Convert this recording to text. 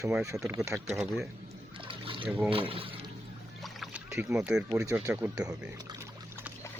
সময় সতর্ক থাকতে হবে এবং ঠিকমতো এর পরিচর্যা করতে হবে।